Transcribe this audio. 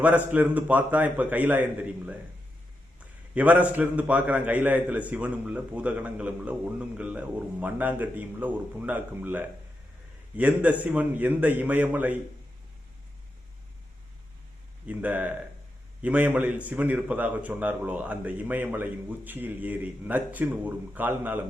எவரெஸ்ட்ல இருந்து பார்த்தா இப்ப கைலாயம் தெரியும்ல. எவரெஸ்ட்ல இருந்து பார்க்கறான், கைலாயத்துல சிவனும் இல்லை, பூதகணங்களும் இல்லை, ஒண்ணும் இல்லை, ஒரு மண்ணாங்கட்டியும் இல்லை, ஒரு புண்ணாக்கும் இல்லை. எந்த சிவன், எந்த இமயமலை, இந்த இமயமலையில் சிவன் இருப்பதாக சொன்னார்களோ அந்த இமயமலையின் உச்சியில் ஏறி நச்சுன்னு ஒரு கால்நாள.